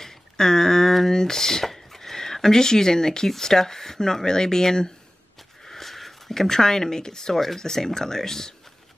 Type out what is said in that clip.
And I'm just using the cute stuff. I'm not really being, like, I'm trying to make it sort of the same colors.